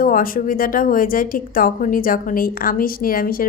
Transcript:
তো অসুবিধাটা হয়ে যায় ঠিক তখনই যখন এই আমিষ নিরামিষের।